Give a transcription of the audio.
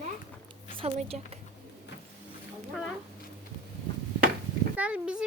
Salacak. Tamam. Bizim.